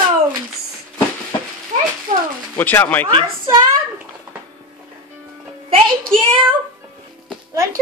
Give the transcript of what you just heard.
Headphones. Headphones. Watch out, Mikey. Awesome. Thank you. 1, 2.